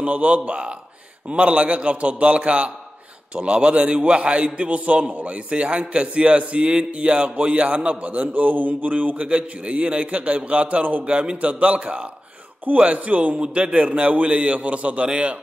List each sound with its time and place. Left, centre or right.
0.0 s a man's voice: right
11.1 s a man's voice: right
13.4 s a man's voice: right